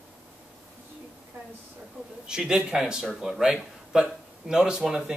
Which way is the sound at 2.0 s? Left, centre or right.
Centre.